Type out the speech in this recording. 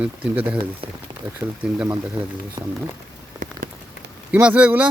তিনটে দেখা যাচ্ছে একসাথে, তিনটা মাছ দেখা যাচ্ছে সামনে। কি মাছ রে এগুলা?